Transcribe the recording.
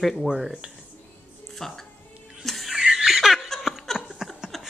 Favorite word? Fuck.